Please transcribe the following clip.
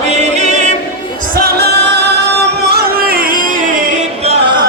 সালাম আলাইকা।